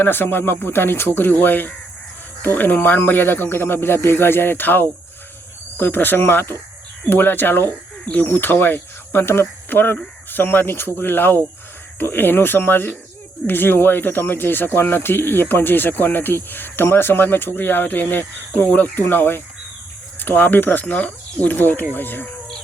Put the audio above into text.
પોતાના સમાજમાં પોતાની છોકરી હોય તો એનું માન મર્યાદા, કેમ કે તમે બધા ભેગા જ્યારે થાઓ કોઈ પ્રસંગમાં તો બોલા ચાલો ભેગું થવાય. પણ તમે પર સમાજની છોકરી લાવો તો એનો સમાજ બીજી હોય તો તમે જઈ શકવાના નથી, એ પણ જઈ શકવાના નથી. તમારા સમાજમાં છોકરી આવે તો એને કોઈ ઓળખતું ના હોય, તો આ બી પ્રશ્ન ઉદ્ભવતો હોય છે.